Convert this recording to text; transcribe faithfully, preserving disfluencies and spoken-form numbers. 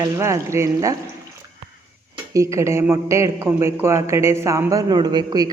ಅಲ್ವಾ, ಅದರಿಂದ ಈ ಕಡೆ ಮೊಟ್ಟೆ ಇಟ್ಕೊಬೇಕು, ಆ ಕಡೆ ಸಾಂಬಾರು ನೋಡಬೇಕು, ಈ.